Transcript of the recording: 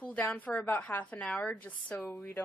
Cool down for about half an hour just so we don't